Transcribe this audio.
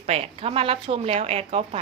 8 เข้ามารับชมแล้วแอดก็ฝาก